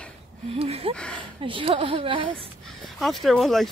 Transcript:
A short rest. After what, like